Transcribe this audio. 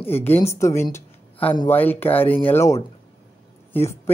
Against the wind and while carrying a load. If